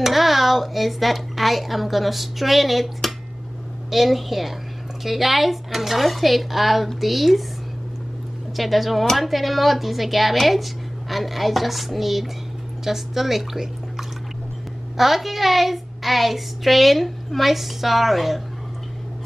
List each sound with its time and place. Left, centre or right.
0.0 s speech: centre
8.5 s speech: centre